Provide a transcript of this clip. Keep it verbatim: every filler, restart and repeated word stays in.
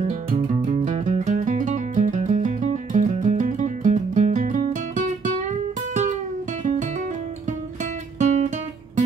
(no speech)